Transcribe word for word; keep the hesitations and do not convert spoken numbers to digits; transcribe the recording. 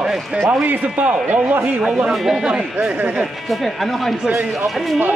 Wawi is a foul. Wallahi, wallahi, wallahi. Hey, hey, hey. It's okay. I know how you play. I didn't move.